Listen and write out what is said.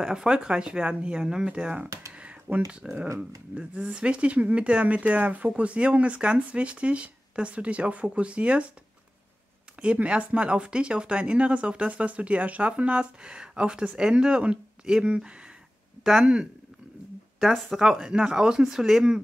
Erfolgreich werden hier, ne, mit der, und das ist wichtig, mit der Fokussierung ist ganz wichtig, dass du dich auch fokussierst, eben erstmal auf dich, auf dein Inneres, auf das, was du dir erschaffen hast, auf das Ende und eben dann das nach außen zu leben,